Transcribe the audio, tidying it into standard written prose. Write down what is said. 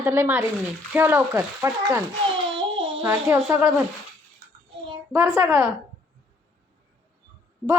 तर लय मारीन मी. ठेव लवकर पटकन. हा, ठेव सगळं, भर भर सगळं. भर.